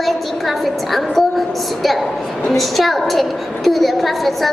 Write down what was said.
The Prophet's uncle stood up and shouted to the Prophet.